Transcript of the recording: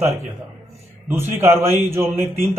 किया था। दूसरी कार्रवाई जो हमने 3